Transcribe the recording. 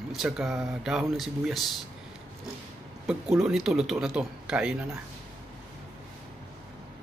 At saka dahon ng sibuyas. Pagkulo nito, luto na to. Kain na na.